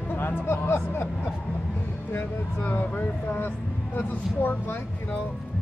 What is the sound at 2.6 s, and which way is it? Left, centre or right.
Speech, left.